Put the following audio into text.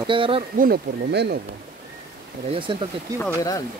Hay que agarrar uno por lo menos, bo. Pero yo siento que aquí va a haber algo.